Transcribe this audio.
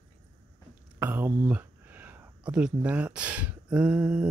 Other than that,